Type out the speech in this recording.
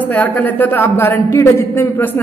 तैयार कर लेते हैं तो आप गारंटीड है जितने भी प्रश्न।